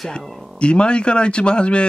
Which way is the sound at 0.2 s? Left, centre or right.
Centre.